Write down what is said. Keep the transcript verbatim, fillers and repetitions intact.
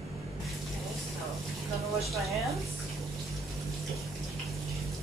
Okay, so I'm gonna wash my hands.